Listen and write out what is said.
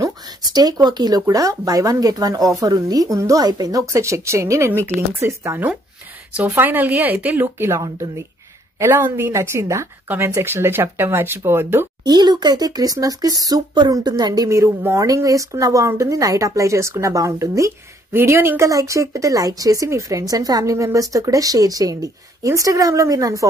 Stay క్వర్కీలో కూడా buy one get one offer ఉంది, ఉందో అయిపోయిందో ఒకసారి చెక్ చేయండి, నేను మీకు లింక్స్ ఇస్తాను. సో ఫైనల్గా అయితే లుక్ ఇలా ఉంటుంది. ఎలా ఉంది, నచ్చిందా? కామెంట్ సెక్షన్ లో చెప్పడం మర్చిపోవద్దు. ఈ లుక్ అయితే క్రిస్మస్ కి సూపర్ ఉంటుందండి. మీరు మార్నింగ్ వేసుకున్నా బాగుంటుంది, నైట్ అప్లై చేసుకున్నా బాగుంటుంది. వీడియోని ఇంకా లైక్ చేయకపోతే లైక్ చేసి మీ friends and family members తో కూడా షేర్ చేయండి. ఇన్స్టాగ్రామ్ లో మీరు నన్ను